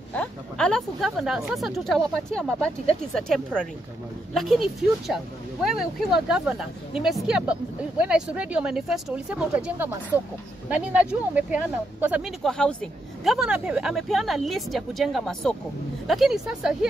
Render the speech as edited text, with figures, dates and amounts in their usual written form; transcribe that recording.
Ha? Alafu governor, sasa tutawapatia mabati, that is a temporary, lakini future, wewe ukiwa governor, nimesikia when I saw radio manifesto ulisema utajenga masoko na ninajua umepeana, kwa sababu mimi niko housing. Governor amepeana list ya kujenga masoko, lakini sasa here.